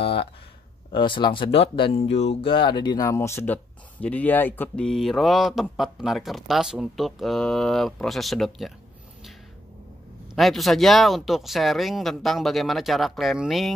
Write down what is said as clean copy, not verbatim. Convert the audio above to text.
selang sedot dan juga ada dinamo sedot. Jadi dia ikut di roll tempat penarik kertas untuk proses sedotnya. Nah, itu saja untuk sharing tentang bagaimana cara cleaning.